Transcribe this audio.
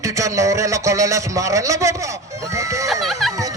तुझ्या नवऱ्याला कळाल्यास मारायला बाबा.